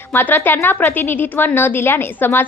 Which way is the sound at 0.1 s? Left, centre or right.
Left.